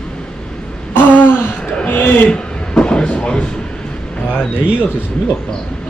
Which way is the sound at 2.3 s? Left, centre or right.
Left.